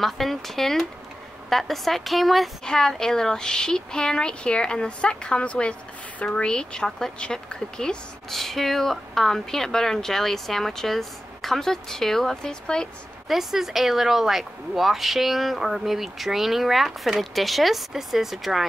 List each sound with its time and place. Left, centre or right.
0.0 s speech: centre
13.3 s speech: centre